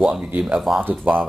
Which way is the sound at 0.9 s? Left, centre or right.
Right.